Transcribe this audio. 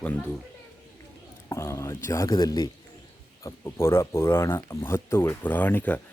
ಒಂದು ಜಾಗದಲ್ಲಿ ಪುರಾಣ ಮಹತ್ವ, ಪೌರಾಣಿಕ.